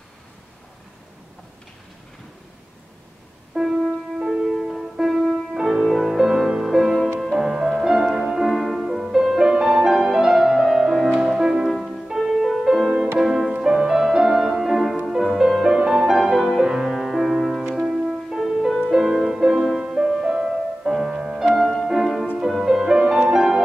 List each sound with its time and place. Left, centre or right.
3.5 s music: centre
4.2 s music: centre
11.7 s music: centre
17.7 s music: centre
18.4 s music: centre
21.5 s music: centre